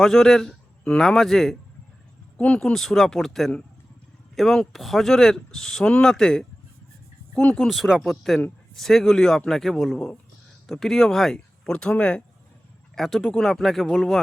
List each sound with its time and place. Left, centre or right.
0.0 s a man's voice: centre
2.4 s speech: centre
2.7 s a man's voice: centre
8.1 s a man's voice: centre
13.0 s a man's voice: centre